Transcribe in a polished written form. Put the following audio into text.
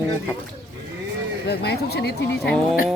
ครับ เปลือกไม้ทุกชนิดที่นี่ใช้หมด